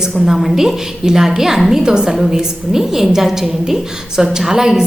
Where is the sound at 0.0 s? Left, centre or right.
Centre.